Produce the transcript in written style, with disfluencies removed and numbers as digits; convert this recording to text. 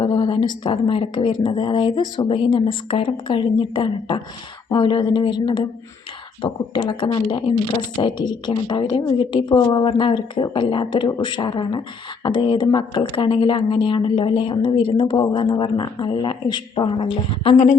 ഓതാൻ ഉസ്താദ്മാരൊക്കെ വരുന്നത്. അതായത് സുബഹി നമസ്കാരം കഴിഞ്ഞിട്ടാണ് കേട്ടോ മൗലൂദിന് വരുന്നത്. അപ്പോൾ കുട്ടികളൊക്കെ നല്ല ഇൻട്രസ്റ്റ് ആയിട്ടിരിക്കുകയാണ് കേട്ടോ. അവർ വീട്ടിൽ പോവുക പറഞ്ഞാൽ അവർക്ക് വല്ലാത്തൊരു ഉഷാറാണ്. അത് ഏത് മക്കൾക്കാണെങ്കിലും അങ്ങനെയാണല്ലോ അല്ലേ? ഒന്ന് വിരുന്ന് പോകുക എന്ന് പറഞ്ഞാൽ നല്ല ഇഷ്ടമാണല്ലോ. അങ്ങനെ.